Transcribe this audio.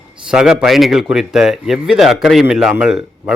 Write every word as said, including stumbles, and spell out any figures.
சக பயணிகள் குறித்த எவ்வித அக்கறையும் இல்லாமல்.